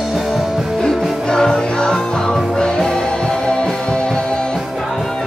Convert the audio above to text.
You can go your own way.